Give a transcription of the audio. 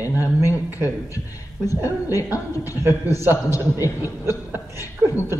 In her mink coat with only underclothes underneath. Couldn't